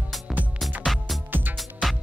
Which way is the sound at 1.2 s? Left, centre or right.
Right.